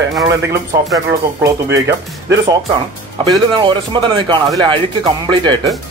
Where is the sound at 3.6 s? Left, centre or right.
Centre.